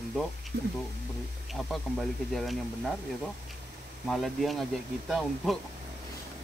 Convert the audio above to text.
Pondok untuk kembali ke jalan yang benar ya toh. Malah dia ngajak kita untuk.